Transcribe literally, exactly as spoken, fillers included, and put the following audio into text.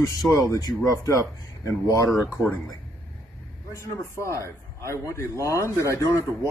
Soil that you roughed up and water accordingly. Question number five. I want a lawn that I don't have to water.